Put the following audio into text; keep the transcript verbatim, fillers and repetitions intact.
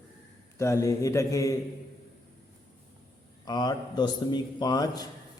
তাহলে এটাকে আট দশমিক পাঁচ।